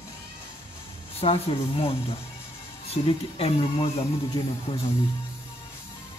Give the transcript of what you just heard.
Ça, c'est le monde. Celui qui aime le monde, l'amour de Dieu n'est point en lui.